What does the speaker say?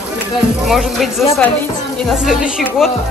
Может быть, засолить и на следующий год.